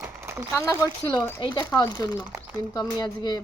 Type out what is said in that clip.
কান্না করছিল এইটা খাওয়ার জন্য, কিন্তু আমি আজকে।